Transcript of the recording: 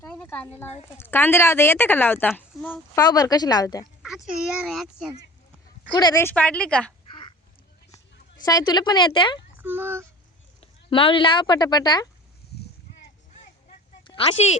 कांदे लावते. कांदे लावता येते का लावता? मग. पाव भर कशी लावत्या? कुठे रेष पाडली का? साई, तुला पण येते? माऊली, लावा पटापटा अशी.